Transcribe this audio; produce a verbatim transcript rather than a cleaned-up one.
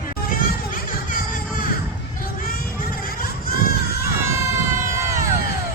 ส่งให้สามแปดเลยค่ะส่งให้ท่านประธานยก